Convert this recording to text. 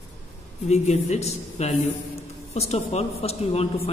We get this value. First of all, we want to find.